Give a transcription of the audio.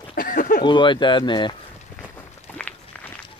All the way down there.